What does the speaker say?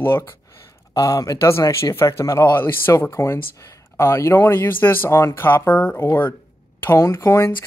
Look. It doesn't actually affect them at all, at least silver coins. You don't want to use this on copper or toned coins.